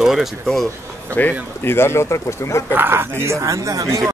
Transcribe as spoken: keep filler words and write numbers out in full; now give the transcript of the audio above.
Y todo, ¿sí? Y darle otra cuestión de perspectiva.